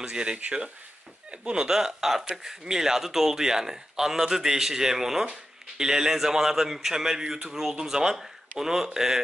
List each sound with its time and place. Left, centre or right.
0.0 s a man's voice: centre